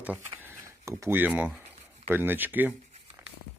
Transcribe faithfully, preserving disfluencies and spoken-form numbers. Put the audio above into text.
Купуємо пильнички.